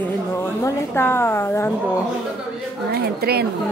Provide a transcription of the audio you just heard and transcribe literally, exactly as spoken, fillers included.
No, no le está dando. No es entreno.